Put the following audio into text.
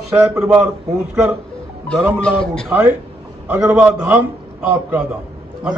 सह परिवार पहुंचकर धर्म लाभ उठाए। अग्रवा धाम आपका धाम।